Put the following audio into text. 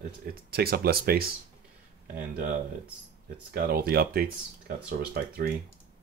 It takes up less space, and it's got all the updates. It's got Service Pack 3.